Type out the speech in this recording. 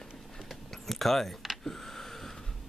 Okay.